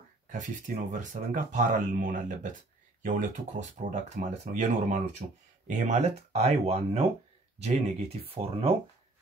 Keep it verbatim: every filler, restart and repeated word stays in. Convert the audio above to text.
ከ fifteen over seven ጋር parallel መሆን አለበት። የሁለቱ cross product ማለት ነው የ normal ኦቹ። ይሄ ማለት i one ነው፣ j negative four ነው።